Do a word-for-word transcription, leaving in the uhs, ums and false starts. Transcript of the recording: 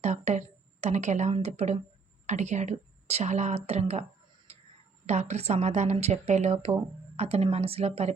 Doctor, తనకెలా ఉంది ఇప్పుడు? అడిగాడు చాలా ఆత్రంగా. డాక్టర్ సమాధానం చెప్పేలోపు అతని మనసులో పరి.